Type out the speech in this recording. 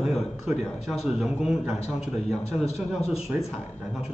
很有特点啊，像是人工染上去的一样，像是水彩染上去。